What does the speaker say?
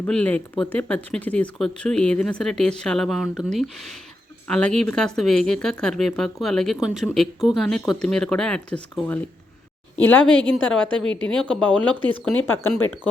లేకపోతే పచ్చిమిర్చి తీసుకోవచ్చు, ఏదైనా సరే టేస్ట్ చాలా బాగుంటుంది. అలాగే ఇవి కాస్త వేగాక కరివేపాకు, అలాగే కొంచెం ఎక్కువగానే కొత్తిమీర కూడా యాడ్ చేసుకోవాలి. ఇలా వేగిన తర్వాత వీటిని ఒక బౌల్లోకి తీసుకుని పక్కన పెట్టుకోవాలి.